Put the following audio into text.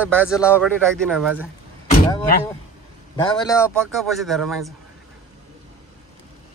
बाजेलाई अगाडि राख्दिनँ बाजे। बाबाले अब पक्का पैसा धेरै माग्छ।